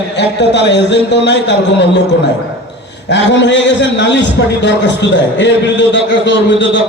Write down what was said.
একটা তার এজেন্টও নাই, তার কোনো লোকও নাই। এখন হয়ে গেছে নালিশ পার্টি, দরখাস্ত দেয়, এর বিরুদ্ধে দরখাস্ত, ওর বিরুদ্ধে।